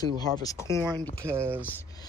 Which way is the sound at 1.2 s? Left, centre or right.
Centre.